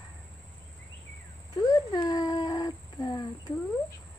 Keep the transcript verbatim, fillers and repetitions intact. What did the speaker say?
Donat. Nah, tuh.